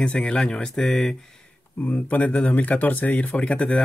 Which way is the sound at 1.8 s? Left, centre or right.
Left.